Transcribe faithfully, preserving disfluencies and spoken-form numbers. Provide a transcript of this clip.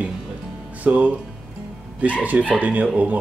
So this actually fourteen year old.